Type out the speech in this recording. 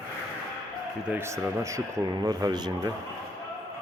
Bir de ekstradan şu kolonlar haricinde.